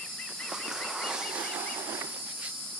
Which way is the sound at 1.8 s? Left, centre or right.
Right.